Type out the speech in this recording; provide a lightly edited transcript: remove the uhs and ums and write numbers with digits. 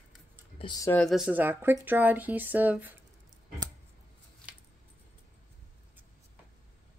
So this is our quick dry adhesive.